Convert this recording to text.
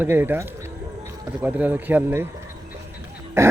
এটা আচ্ছা কয় তারিখ খেয়াল নেই।